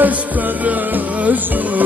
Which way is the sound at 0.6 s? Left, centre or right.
Right.